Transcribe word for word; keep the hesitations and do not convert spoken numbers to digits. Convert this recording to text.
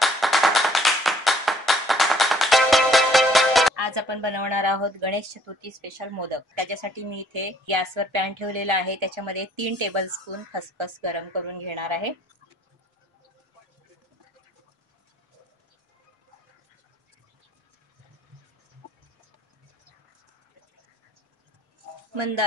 आज आपण बनवणार आहोत गणेश चतुर्थी स्पेशल मोदक. त्याच्यासाठी मी इथे गॅसवर पॅन ठेवलेला आहे, त्याच्यामध्ये तीन टेबलस्पून खसखस गरम करून घेणार आहे. मंद.